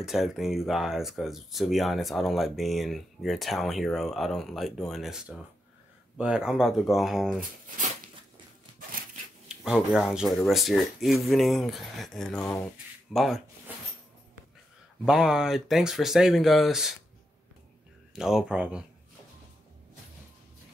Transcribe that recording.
Protecting you guys, because to be honest, I don't like being your town hero. I don't like doing this stuff. But I'm about to go home. I hope y'all enjoy the rest of your evening, and bye. Bye. Thanks for saving us. No problem.